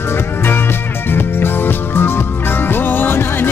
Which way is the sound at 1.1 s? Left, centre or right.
Left.